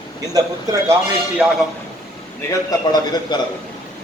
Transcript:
இந்த புத்திர காமேஷ்டி யாகம் நிகழ்த்தப்படவிருக்கிறது.